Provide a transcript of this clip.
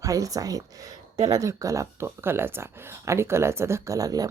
Files आहेत त्याला धक्का लागतो कलाचा आणि कलाचा धक्का लागल्या.